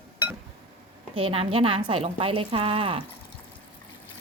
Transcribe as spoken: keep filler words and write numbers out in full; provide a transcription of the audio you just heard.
เทน้ำยะนางใส่ลงไปเลยค่ะ